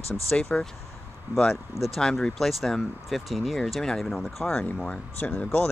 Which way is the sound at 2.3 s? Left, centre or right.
Centre.